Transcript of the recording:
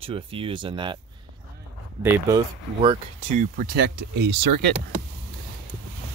To a fuse in that they both work to protect a circuit.